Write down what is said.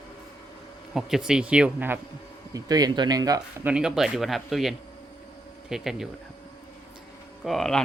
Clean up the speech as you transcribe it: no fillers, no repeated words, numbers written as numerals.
6.4 คิวนะครับ อีกตู้เย็นตัวหนึ่งก็ตัวนี้ก็เปิดอยู่นะครับ ตู้เย็น test กันอยู่นะครับ ก็ run.